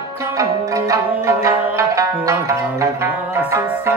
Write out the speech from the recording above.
かんうどや我がうばそ。